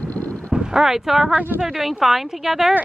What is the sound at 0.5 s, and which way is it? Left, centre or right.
Speech, centre.